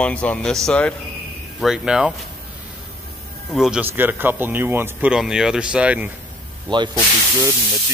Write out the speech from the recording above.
Ones on this side right now. We'll just get a couple new ones put on the other side and life will be good, and the